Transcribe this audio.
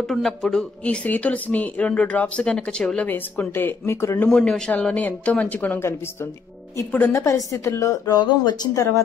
ఉన్నప్పుడు ఈ శ్రీ తులసిని 2 డ్రాప్స్ గనక చెవిలో వేసుకుంటే మీకు 2-3 నిమిషాల్లోనే ఎంతో మంచి గుణం కనిపిస్తుంది. ఇప్పుడున్న పరిస్థితుల్లో రోగం వచ్చిన తర్వాత.